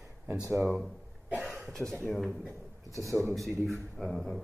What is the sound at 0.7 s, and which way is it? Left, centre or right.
Cough, centre.